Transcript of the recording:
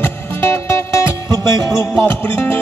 Pro bem, pro mal, primeiro.